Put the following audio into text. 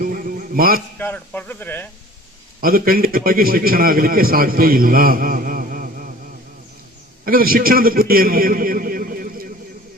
Marks card ಪಡೆದ್ರೆ ಅದು ಖಂಡಿತವಾಗಿ ಶಿಕ್ಷಣ ಆಗಲಿಕ್ಕೆ ಸಾಧ್ಯ ಇಲ್ಲ. ಹಾಗಾದ್ರೆ ಶಿಕ್ಷಣದ ಗುರಿ ಏನು?